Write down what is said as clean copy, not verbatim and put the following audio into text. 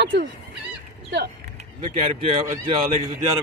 Look at him, ladies and gentlemen.